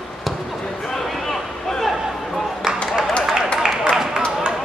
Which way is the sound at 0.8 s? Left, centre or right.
Centre.